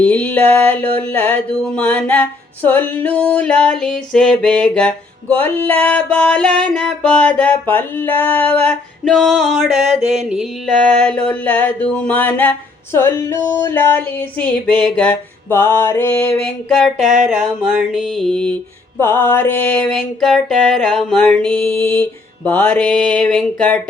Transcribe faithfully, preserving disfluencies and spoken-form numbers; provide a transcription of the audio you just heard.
ನಿಲ್ಲಲೊಲ್ಲದು ಮನ ಸೊಲ್ಲು ಲಾಲಿಸೆ ಬೇಗ, ಗೊಲ್ಲ ಬಾಲನ ಪಾದ ಪಲ್ಲವ ನೋಡದೆ ನಿಲ್ಲಲೊಲ್ಲದು ಮನ ಸೊಲ್ಲು ಲಾಲಿಸಿ ಬೇಗ. ಬಾರೆ ವೆಂಕಟರಮಣಿ, ಬಾರೆ ವೆಂಕಟರಮಣಿ, ಬಾರೆ ವೆಂಕಟ.